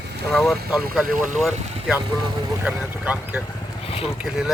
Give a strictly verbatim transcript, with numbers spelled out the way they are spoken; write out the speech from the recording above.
स्तरावर, तालुका लेवलवर हे आंदोलन उभं करण्याचं काम के सुरू केलेलं आहे.